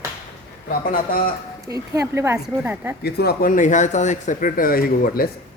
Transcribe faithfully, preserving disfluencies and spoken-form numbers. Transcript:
तर आपण आता इथे आपले वासरू राहतात. इथून आपण ह्याचा एक सेपरेट हे घेऊ वाटल्यास.